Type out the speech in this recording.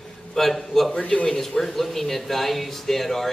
But what we're doing is we're looking at values that are